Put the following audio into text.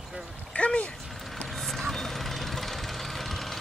Come here. Stop it.